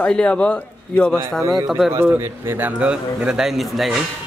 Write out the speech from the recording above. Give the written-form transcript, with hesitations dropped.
अहिले अब यो अवस्थामा तपाईँहरूको भेट राम्रो मेरो दाइ निच दाइ है।